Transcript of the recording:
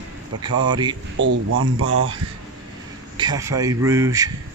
Bacardi, all one bar, Cafe Rouge.